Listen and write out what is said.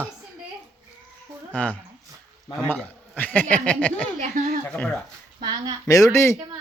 ആ അമ്മ. മേതൂട്ടി.